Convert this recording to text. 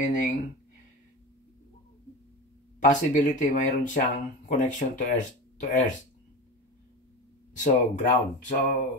Meaning, possibility mayroon siyang connection to earth. So, ground. So,